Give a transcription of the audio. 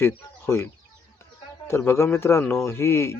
होईल. तर बघा मित्रांनो, ही.